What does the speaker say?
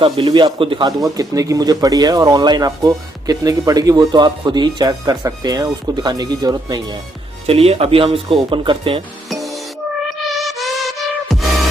Bill भी आपको दिखा दूंगा कितने की मुझे पड़ी है और ऑनलाइन आपको कितने की पड़ेगी वो तो आप खुद ही चेक कर सकते हैं, उसको दिखाने की जरूरत नहीं है। चलिए अभी हम इसको ओपन करते हैं।